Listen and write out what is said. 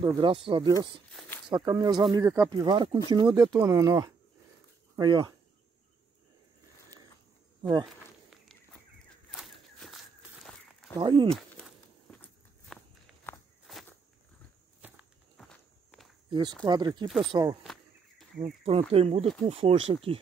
Graças a Deus. Só que as minhas amigas capivaras continuam detonando, ó. Aí, ó. Ó. Tá indo. Esse quadro aqui, pessoal, eu plantei muda com força aqui.